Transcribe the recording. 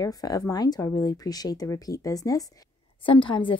Of mine, so I really appreciate the repeat business. Sometimes if